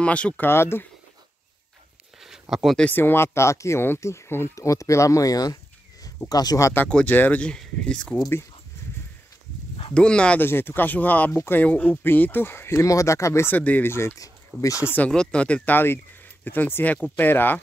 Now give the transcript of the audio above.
Machucado. Aconteceu um ataque ontem pela manhã. O cachorro atacou Gerald, Scooby. Do nada, gente, o cachorro abocanhou o pinto e mordeu a cabeça dele, gente. O bichinho sangrou tanto, ele tá ali tentando se recuperar.